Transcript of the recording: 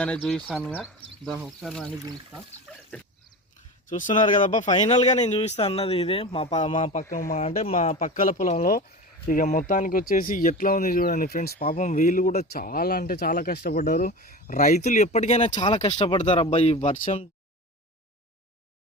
అనేది చూపిస్తాను. ఒకసారి రాని చూపిస్తా. చూస్తున్నారు కదబ్బా, ఫైనల్గా నేను చూపిస్తా అన్నది ఇదే. మా పక్క మా అంటే మా పక్కల పొలంలో ఇక మొత్తానికి వచ్చేసి ఎట్లా ఉంది చూడండి ఫ్రెండ్స్. పాపం వీళ్ళు కూడా చాలా అంటే చాలా కష్టపడ్డారు. రైతులు ఎప్పటికైనా చాలా కష్టపడతారు అబ్బా ఈ వర్షం.